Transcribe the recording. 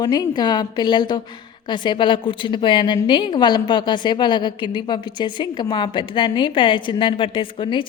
ఇంకా పిల్లలతో కాసేపు అలా కూర్చుండిపోయానండి. ఇంక వాళ్ళని కాసేపు అలాగా కిందికి పంపించేసి ఇంకా మా పెద్దదాన్ని చిన్నదాన్ని పట్టేసుకొని.